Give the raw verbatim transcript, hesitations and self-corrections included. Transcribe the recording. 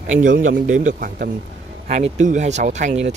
Anh nhớ nhầm mình đếm được khoảng tầm hai mươi tư hai mươi sáu thanh.